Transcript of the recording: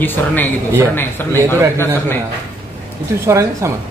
Serne gitu. Iya. Serne. Iya, itu radio nasional. Itu suaranya sama?